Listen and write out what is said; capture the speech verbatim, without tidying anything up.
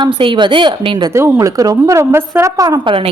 செய்வது அப்படின்றது உங்களுக்கு ரொம்ப ரொம்ப சிறப்பான பலனை.